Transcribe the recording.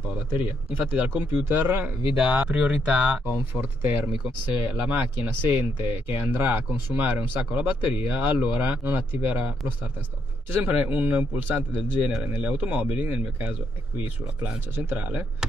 La batteria. Infatti dal computer vi dà priorità comfort termico. Se la macchina sente che andrà a consumare un sacco la batteria, allora non attiverà lo start and stop. C'è sempre un pulsante del genere nelle automobili, nel mio caso è qui sulla plancia centrale.